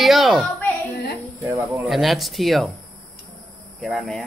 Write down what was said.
Tio. And that's Tio.